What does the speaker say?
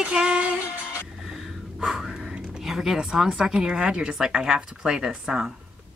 Can. You ever get a song stuck in your head? You're just like, I have to play this song.